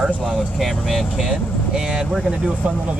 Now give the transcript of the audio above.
Along with cameraman Ken, and we're going to do a fun little